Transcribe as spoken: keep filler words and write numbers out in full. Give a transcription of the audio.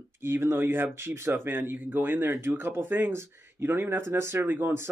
Even though you have cheap stuff, man, you can go in there and do a couple things. You don't even have to necessarily go and sell.